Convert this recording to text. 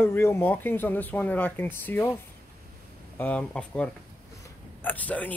No real markings on this one that I can see of. I've got, that's the only